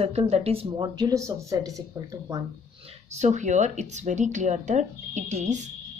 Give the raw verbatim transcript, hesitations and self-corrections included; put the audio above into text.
Circle, that is modulus of z is equal to one. So here it's very clear that it is.